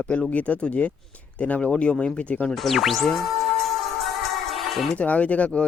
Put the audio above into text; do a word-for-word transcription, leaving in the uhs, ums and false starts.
પેલું ગીત હતું જે તેને આપણે ઓડિયોમાં MP three convert કરી લીધું છે. તો મિત્રો, આવી રીતે કાંઈક.